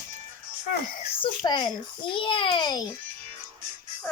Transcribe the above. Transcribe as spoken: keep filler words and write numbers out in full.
Ach, super! Jej!